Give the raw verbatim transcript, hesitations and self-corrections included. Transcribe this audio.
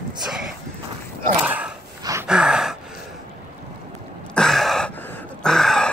So.